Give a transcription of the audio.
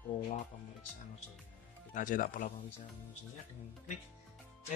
pola pemeriksaan nozzle-nya. Kita cetak pola pemeriksaan nozzle-nya dengan klik.